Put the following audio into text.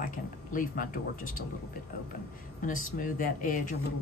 I can leave my door just a little bit open. I'm going to smooth that edge a little.